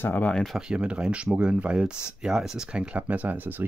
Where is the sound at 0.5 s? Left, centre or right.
Centre.